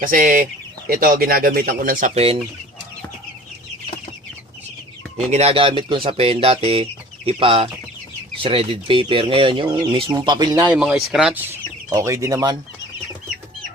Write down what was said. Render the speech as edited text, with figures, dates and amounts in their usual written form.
Kasi ito, ginagamitan ko ng sapin. Yung ginagamit ko sa pen dati, ipa shredded paper. Ngayon, yung mismong papel na, yung mga scratch, okay din naman.